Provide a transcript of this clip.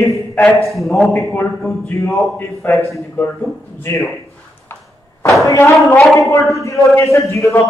If x not equal to 0, if x is equal to 0। तो यहाँ not equal to 0 case है, 0 का।